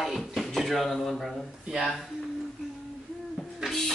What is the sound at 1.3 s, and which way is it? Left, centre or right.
Speech, centre.